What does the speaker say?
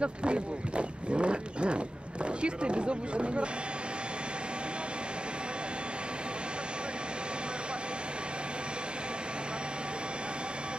Прибыл. Чистое безоблачное небо.